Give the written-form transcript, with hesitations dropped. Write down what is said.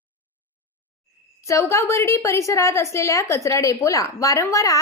चौगाव बर्डी परिसरात असलेल्या कचरा डेपोला वारंवार आग.